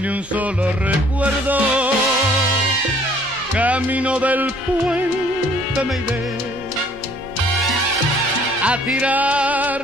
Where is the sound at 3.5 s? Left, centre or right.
Right.